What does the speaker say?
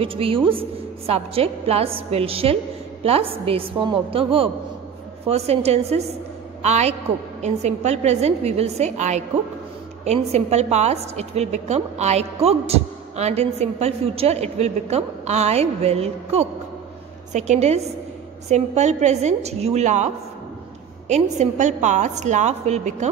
Which we use subject plus will shall plus base form of the verb. First sentence is I cook. In simple present we will say I cook. In simple past it will become I cooked, and in simple future it will become I will cook. Second is simple present, you laugh. In simple past laugh will become